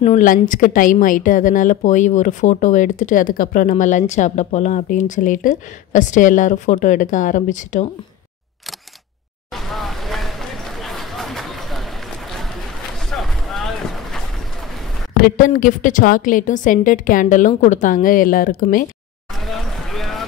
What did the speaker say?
இன்னும் லஞ்சுக்கு டைம் ஆகிட்டு, அதனால் போய் ஒரு ஃபோட்டோவை எடுத்துகிட்டு அதுக்கப்புறம் நம்ம லஞ்ச் சாப்பிட போகலாம் அப்படின்னு சொல்லிட்டு ஃபஸ்ட்டு எல்லோரும் ஃபோட்டோ எடுக்க ஆரம்பிச்சிட்டோம். ரிட்டன் கிஃப்ட் சாக்லேட்டும் சென்டட் கேண்டலும் கொடுத்தாங்க எல்லாருக்குமே.